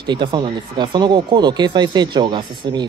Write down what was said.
していたそうなんですが、その後高度経済成長が進み、